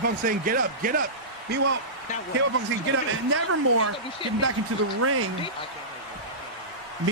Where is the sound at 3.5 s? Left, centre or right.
Right.